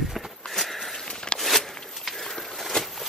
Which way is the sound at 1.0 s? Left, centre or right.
Centre.